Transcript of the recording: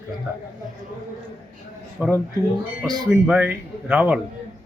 કરતા, પરંતુ અશ્વિનભાઈ રાવલ.